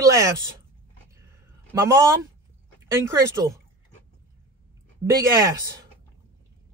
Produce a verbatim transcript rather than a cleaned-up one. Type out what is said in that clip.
Ass. My mom and Crystal. Big ass.